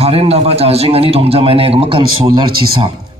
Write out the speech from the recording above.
Current-naba jajrengani dongja maina ia gimikan solar-chisa.